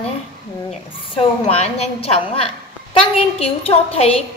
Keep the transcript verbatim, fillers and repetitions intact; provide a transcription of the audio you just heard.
Xơ hóa nhanh chóng ạ. Các nghiên cứu cho thấy.